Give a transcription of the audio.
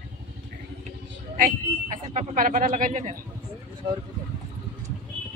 ऐ, ऐसा पापा बड़ा बड़ा लगा लिया ना।